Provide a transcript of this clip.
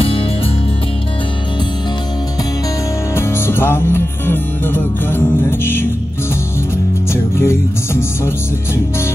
So buy me a flute of a gun that shoots, tailgates and substitutes.